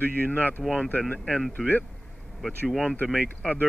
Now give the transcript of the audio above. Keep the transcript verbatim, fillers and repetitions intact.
Do you not want an end to it, but you want to make other